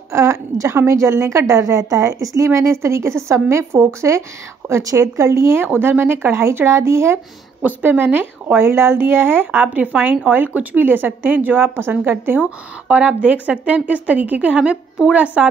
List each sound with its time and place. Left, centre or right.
0.1 s a woman's voice: right
7.6 s a woman's voice: right